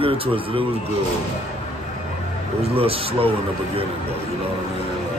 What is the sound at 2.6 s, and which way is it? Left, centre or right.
Speech, centre.